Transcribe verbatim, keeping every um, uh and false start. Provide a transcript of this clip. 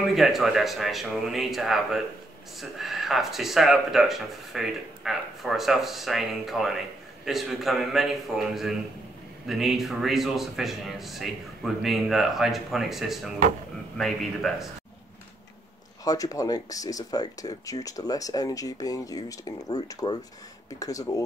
When we get to our destination, we will need to have a, have to set up production for food at, for a self-sustaining colony. This would come in many forms, and the need for resource efficiency would mean that a hydroponic system would, may be the best. Hydroponics is effective due to the less energy being used in root growth because of all.